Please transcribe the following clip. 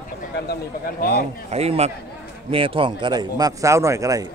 ประกันตำหนิประกันท้อง เอา ไผมักแม่ท้องก็ได้ มักสาวน้อยก็ได้